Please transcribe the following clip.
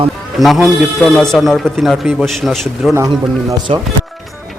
নাহং বিপ্র ন চ নরপতি নাপি বৈষ্ণব শূদ্র নাহং বর্ণি ন চ।